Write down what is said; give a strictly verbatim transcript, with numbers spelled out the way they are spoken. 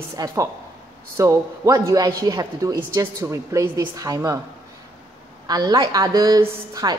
At fault. So what you actually have to do is just to replace this timer. Unlike others type.